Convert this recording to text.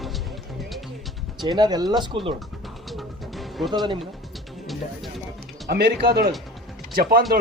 ಚೈನಾದ ಎಲ್ಲ ಸ್ಕೂಲ್ದೊಳಗೆ ಗೊತ್ತದ ನಿಮ್ಗೆ? ಅಮೇರಿಕಾದೊಳಗೆ, ಜಪಾನ್ದೊಳಗೆ.